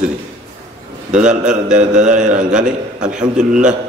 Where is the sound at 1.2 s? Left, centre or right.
Right.